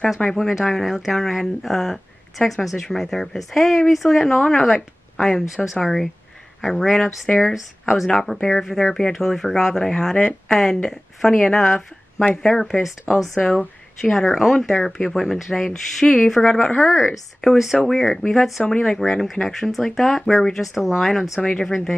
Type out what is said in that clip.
Past my appointment time, and I looked down and I had a text message from my therapist. Hey, are we still getting on? I was like, I am so sorry. I ran upstairs. I was not prepared for therapy. I totally forgot that I had it. And funny enough, my therapist also, she had her own therapy appointment today and she forgot about hers. It was so weird. We've had so many like random connections like that where we just align on so many different things.